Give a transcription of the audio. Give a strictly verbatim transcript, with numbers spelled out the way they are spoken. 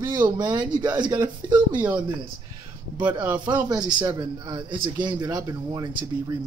Feel, man. You guys gotta feel me on this. But uh, Final Fantasy seven, uh, it's a game that I've been wanting to be remade.